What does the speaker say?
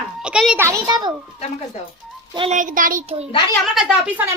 এখানে দাঁড়িয়ে যাবো। আমার কাছে দাও। না না, দাঁড়িয়ে তুই। দাঁড়িয়ে আমার কাছে দাও, পিছনে।